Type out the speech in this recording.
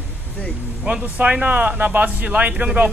Sei. Quando sai na base de lá, entra no galpão.